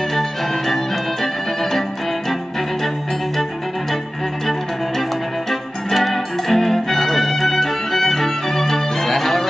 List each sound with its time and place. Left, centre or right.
0.1 s music: centre
5.5 s music: centre